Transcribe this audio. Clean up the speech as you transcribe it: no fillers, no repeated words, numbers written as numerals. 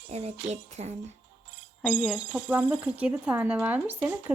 Evet, 7 tane. Hayır, toplamda 47 tane varmış. Senin